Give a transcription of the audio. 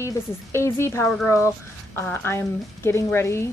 This is AZ Powergirl. I'm getting ready.